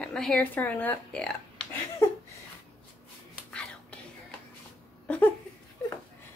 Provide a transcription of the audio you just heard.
Got my hair thrown up, yeah. I don't care.